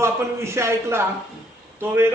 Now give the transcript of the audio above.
आपण विषय ऐकला तो वेगळा.